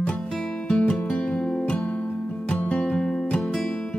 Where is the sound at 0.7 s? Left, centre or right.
Left.